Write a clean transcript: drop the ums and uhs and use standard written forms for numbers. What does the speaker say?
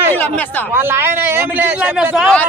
అమ్మేస్తా. వాళ్ళ ఆయన ఏం లేదు.